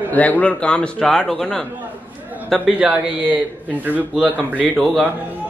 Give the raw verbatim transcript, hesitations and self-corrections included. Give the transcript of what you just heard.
Regular काम start होगा ना तब भी जाके ये इंटरव्यू पूरा कंप्लीट होगा।